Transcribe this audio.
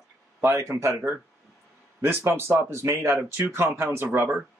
by a competitor. This bump stop is made out of two compounds of rubber.